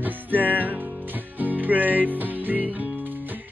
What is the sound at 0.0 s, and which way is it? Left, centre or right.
Music, right.